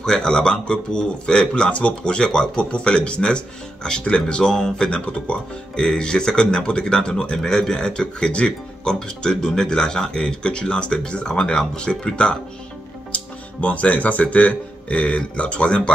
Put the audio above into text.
Prêt à la banque pour lancer vos projets, quoi, pour faire les business, acheter les maisons, faire n'importe quoi. Et je sais que n'importe qui d'entre nous aimerait bien être crédible, qu'on puisse te donner de l'argent et que tu lances tes business avant de rembourser plus tard. Bon, ça c'était la troisième partie.